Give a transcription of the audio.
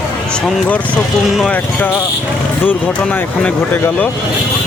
সংঘর্ষপূর্ণ একটা দুর্ঘটনা এখানে ঘটে গেল।